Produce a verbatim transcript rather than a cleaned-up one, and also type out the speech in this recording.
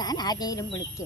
ഞാൻ ആരെങ്കിലും വിളിക്കും.